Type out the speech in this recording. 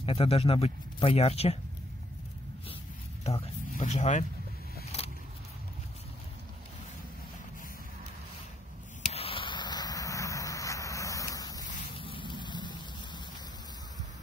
Это должна быть поярче. Так, поджигаем.